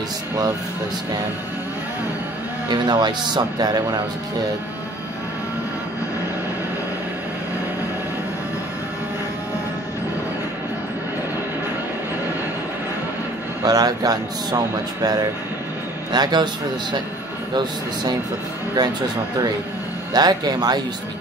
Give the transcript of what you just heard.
Loved this game, even though I sucked at it when I was a kid. But I've gotten so much better. And that goes the same for Gran Turismo 3. That game I used to be